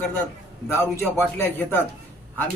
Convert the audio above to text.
करतात, दारूच्या बाटल्या घेतात. आम्ही.